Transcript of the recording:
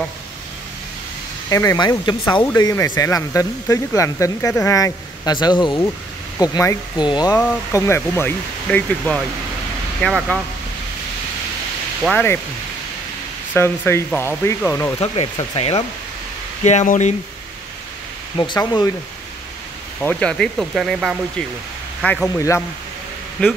Em này máy 1.6 đi, em này sẽ lành tính. Thứ nhất lành tính, cái thứ hai là sở hữu cục máy của công nghệ của Mỹ, đi tuyệt vời nha bà con. Quá đẹp. Sơn si vỏ viết rồi nội thất đẹp sạch sẽ lắm. Kia Morning 160 này. Hỗ trợ tiếp tục cho anh em 30 triệu, 2015. Nước.